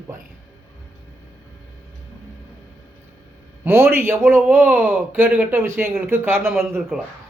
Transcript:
மோடி எவ்வளவோ கேடுகட்ட விஷயங்களுக்கு காரணம் இருந்திருக்கலாம்.